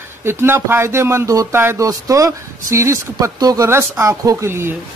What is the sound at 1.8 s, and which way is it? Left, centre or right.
Speech, right.